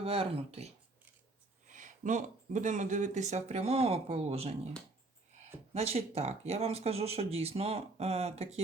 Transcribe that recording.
Перевернутий. Ну, будемо дивитися в прямому положенні. Значить так, я вам скажу, що дійсно такі.